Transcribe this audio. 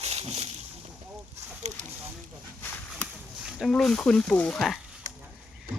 ต้องรุ่นคุณปู่ค่ะ